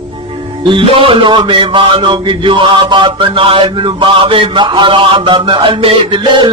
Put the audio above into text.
Lo lo mêvano gi ciwaba te nayê min û bavê me heram e min ilmê dilê.